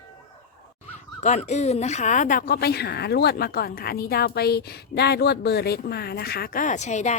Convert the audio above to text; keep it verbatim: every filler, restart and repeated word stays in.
ก่อนอื่นนะคะ ดาวก็ไปหาลวดมาก่อนค่ะ อันนี้ดาวไปได้ลวดเบอร์เล็กมานะคะ ก็ใช้ได้